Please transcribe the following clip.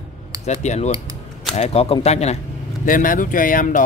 Rất tiện luôn. Đấy, có công tắc như này. Lên mã giúp cho em đó.